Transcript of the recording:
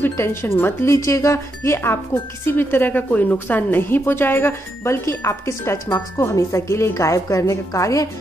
भी टेंशन मत लीजिएगा, ये आपको किसी भी तरह का कोई नुकसान नहीं पहुंचाएगा, बल्कि आपके स्ट्रेच मार्क्स को हमेशा के लिए गायब करने का कार्य।